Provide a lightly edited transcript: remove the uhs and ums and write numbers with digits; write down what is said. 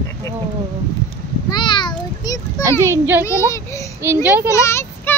हो. आजी, एन्जॉय केला? एन्जॉय केला?